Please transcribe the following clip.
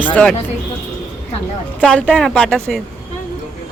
मस्त वाटत. चांगलं वाटतं. चालतंय ना पाटासहित.